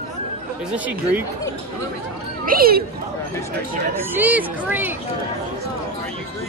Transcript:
Isn't she Greek? Me? She's Greek. Are you Greek?